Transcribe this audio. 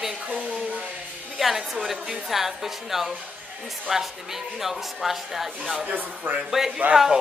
Been cool. We got into it a few times, but you know, we squashed the beef. You know, we squashed out, you know. But you know,